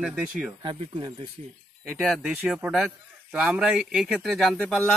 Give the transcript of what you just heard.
দেশীয়? হ্যাঁ, বিট না, দেশি। এটা দেশীয় প্রোডাক্ট। তো আমরা এই ক্ষেত্রে জানতে পারলাম।